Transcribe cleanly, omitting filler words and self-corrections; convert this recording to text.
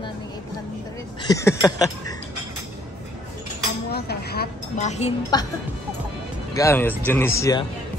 Na ning 800. Amo kay hat bahin pa. Gamis Tunisia.